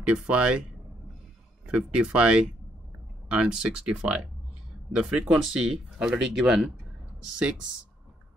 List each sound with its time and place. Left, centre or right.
0.1 s speech: centre
1.7 s speech: centre